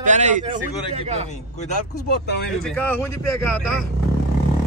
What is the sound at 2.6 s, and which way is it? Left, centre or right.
Speech, centre.